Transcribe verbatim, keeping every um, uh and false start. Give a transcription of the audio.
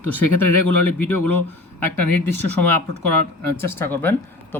তো সেক্ষেত্রে রেগুলারলি ভিডিওগুলো একটা নির্দিষ্ট সময় আপলোড করার চেষ্টা করবেন। তো।